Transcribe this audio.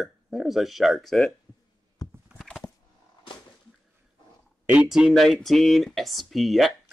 There's a Sharks hit. 18-19 SPX.